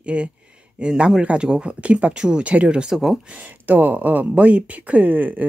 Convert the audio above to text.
나물을 가지고 김밥 주 재료로 쓰고 또 머위 피클.